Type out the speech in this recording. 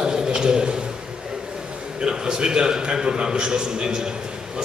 An der Stelle. Genau, es wird ja kein Programm beschlossen in dem Sinne.